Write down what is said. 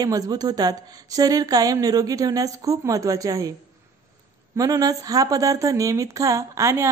मजबूत होतात. शरीर कायम निरोगी ठेवण्यास खूप महत्त्वाचे आहे. म्हणूनच हा पदार्थ नियमित खा आणि.